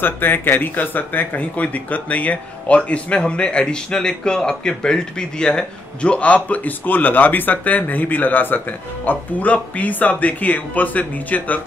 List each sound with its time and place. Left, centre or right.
0.0 s speech: left